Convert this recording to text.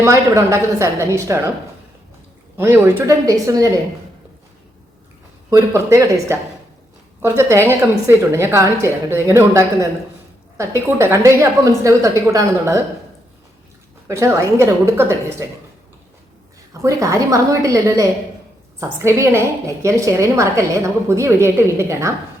ആയിട്ട് ഇവിടെ ഉണ്ടാക്കുന്ന സാധനം തന്നെ ഇഷ്ടമാണ്. അങ്ങനെ ഒഴിച്ചുവിട്ടാൻ ടേസ്റ്റ് എന്ന് പറഞ്ഞാലേ ഒരു പ്രത്യേക ടേസ്റ്റാണ്. കുറച്ച് തേങ്ങയൊക്കെ മിക്സ് ചെയ്തിട്ടുണ്ട്. ഞാൻ കാണിച്ചു തരാം കേട്ടോ എങ്ങനെ ഉണ്ടാക്കുന്നതെന്ന്. തട്ടിക്കൂട്ട് കണ്ടു കഴിഞ്ഞാൽ അപ്പം മനസ്സിലാവും തട്ടിക്കൂട്ടാണെന്നുള്ളത്. പക്ഷേ ഭയങ്കര ഒടുക്കത്തെ ടേസ്റ്റാണ്. അപ്പോൾ ഒരു കാര്യം മറന്നുപോയിട്ടില്ലല്ലോ അല്ലേ? സബ്സ്ക്രൈബ് ചെയ്യണേ, ലൈക്ക് ചെയ്യാനും ഷെയർ ചെയ്യാനും മറക്കല്ലേ. നമുക്ക് പുതിയ വീഡിയോ ആയിട്ട് വീണ്ടും കാണാം.